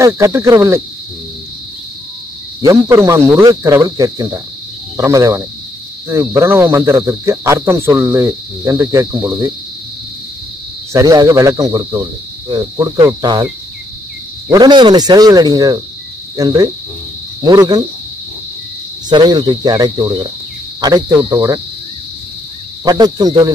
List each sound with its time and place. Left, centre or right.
0.0 s cricket: centre
2.6 s cricket: centre
10.9 s cricket: centre
14.5 s cricket: centre
19.0 s cricket: centre
22.8 s cricket: centre